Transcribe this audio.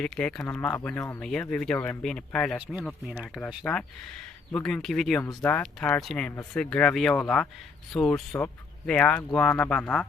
Öncelikle kanalıma abone olmayı ve videolarımı beğenip paylaşmayı unutmayın arkadaşlar. Bugünkü videomuzda tarçın elması, graviola, soursop veya guanabana.